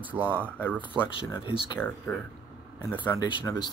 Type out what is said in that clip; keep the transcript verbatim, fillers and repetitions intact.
Law a reflection of his character and the foundation of his.